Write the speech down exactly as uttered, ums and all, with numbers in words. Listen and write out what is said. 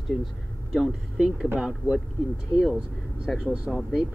Students don't think about what entails sexual assault. They